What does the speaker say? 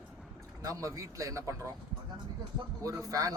நம்ம வீட்டில் என்ன பண்ணுறோம்? ஒரு ஃபேன்.